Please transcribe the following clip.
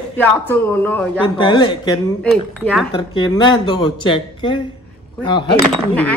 Ya aja ngono ya. Ben balik kan. Ya. Ngeter kene untuk ojek ke. Alhamdulillah.